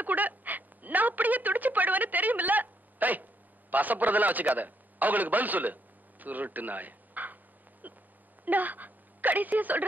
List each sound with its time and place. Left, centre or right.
0.0 s a man's voice: right
7.8 s a sound: right
8.5 s speech: right